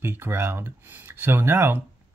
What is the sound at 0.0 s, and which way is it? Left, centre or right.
Speech, right.